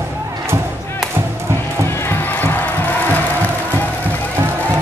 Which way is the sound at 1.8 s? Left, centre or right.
Left.